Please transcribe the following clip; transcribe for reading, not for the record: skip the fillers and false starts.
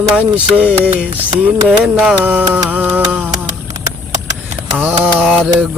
মানসে চিনে না। আর।